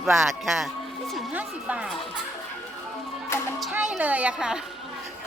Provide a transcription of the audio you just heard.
บาทค่ะ ไม่ถึง50 บาท แต่มันใช่เลยอะค่ะ